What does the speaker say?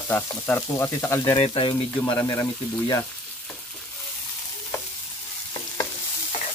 Masarap po kasi sa kaldereta yung medyo marami-rami sibuyas.